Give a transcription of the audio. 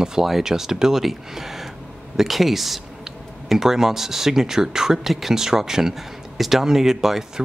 The fly adjustability. The case, in Bremont's signature triptych construction, is dominated by